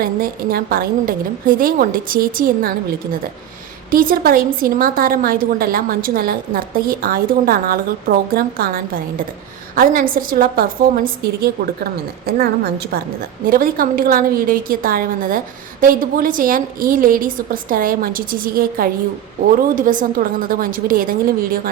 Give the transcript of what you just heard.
എന്ന് ഞാൻ പറയുന്നുണ്ടെങ്കിലും ഹൃദയം കൊണ്ട് ചേച്ചി എന്നാണ് വിളിക്കുന്നത്. ടീച്ചർ പറയും, സിനിമാ താരമായതുകൊണ്ടല്ല, മഞ്ജു നല്ല നർത്തകി ആയതുകൊണ്ടാണ് ആളുകൾ പ്രോഗ്രാം കാണാൻ വരേണ്ടത്. അതിനനുസരിച്ചുള്ള പെർഫോമൻസ് തിരികെ കൊടുക്കണമെന്ന് എന്നാണ് മഞ്ജു പറഞ്ഞത്. നിരവധി കമൻറ്റുകളാണ് വീഡിയോയ്ക്ക് താഴെ വന്നത്. ഇതുപോലെ ചെയ്യാൻ ഈ ലേഡി സൂപ്പർ സ്റ്റാറായ മഞ്ജു ചേച്ചിക്ക് കഴിയൂ. ഓരോ ദിവസവും തുടങ്ങുന്നത് മഞ്ജുവിന്റെ ഏതെങ്കിലും വീഡിയോ.